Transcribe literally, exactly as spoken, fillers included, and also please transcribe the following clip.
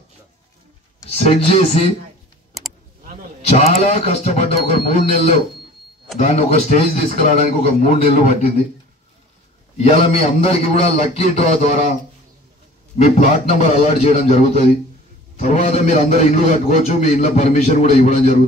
Set చేసి చాలా కష్టపడ్డ ఒక మూడు నెలలు దాన్ని ఒక స్టేజ్ తీసుకురావడానికి ఒక మూడు నెలలు పట్టింది. ఇవాళ మీ అందరికీ కూడా లక్కీ డ్రా ద్వారా మీ plot number allot చేయడం జరుగుతుంది. తర్వాత మీరు అందరు ఇల్లు కట్టుకోవచ్చు, మీ ఇళ్ళ పర్మిషన్ కూడా ఇవ్వడం జరుగుతుంది.